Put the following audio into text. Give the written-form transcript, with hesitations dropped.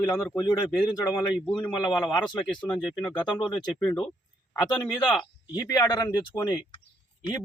వీళ్ళందరూ కొల్లుడే బెదిరించడం వల్ల ఈ భూమిని మళ్ళీ వాళ్ళ వారసులకు ఇస్తున్నానని చెప్పిన గతంలోనే చెప్పిండు. అతని మీద ఈపీ ఆర్డర్ అని తెచ్చుకొని ఈ.